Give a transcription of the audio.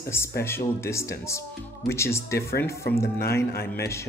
A special distance, which is different from the 9 I measured.